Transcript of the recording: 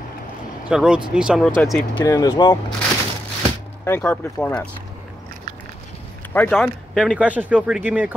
It's got a Nissan roadside safety kit in it as well, and carpeted floor mats. All right, Don, if you have any questions, feel free to give me a call.